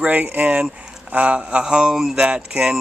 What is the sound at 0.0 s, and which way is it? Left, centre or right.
Speech, right.